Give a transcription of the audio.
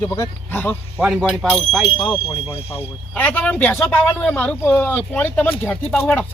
જો ભગત, હા. પાણી પાણી પાવું પાઈ. પાવો, પાણી પાણી પાવું હોય. આ તમારે ભેંસો પાવાનું એ મારું પાણી તમને ઘેરથી પાવું હેડો.